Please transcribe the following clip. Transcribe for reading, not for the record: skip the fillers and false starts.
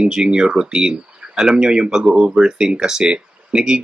Your routine. Alam nyo, yung pag-overthink kasi, nagiging